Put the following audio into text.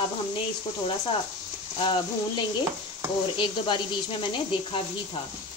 अब हमने इसको थोड़ा सा भून लेंगे और एक दो बारी बीच में मैंने देखा भी था।